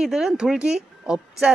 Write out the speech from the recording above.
들은 돌기 없잖아요.